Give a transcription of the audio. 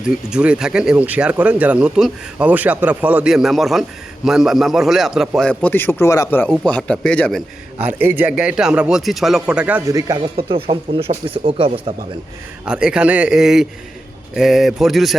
জুড়ে থাকেন এবং শেয়ার করেন। যারা নতুন অবশ্যই আপনারা ফলো দিয়ে মেম্বার হন। মেম্বার হলে আপনারা প্রতি শুক্রবার আপনারা উপহারটা পেয়ে যাবেন। আর এই জায়গাটা আমরা বলছি 6 লক্ষ টাকা, যদি কাগজপত্র সম্পূর্ণ সব কিছু ওকে অবস্থা পাবেন। আর এখানে এই 407।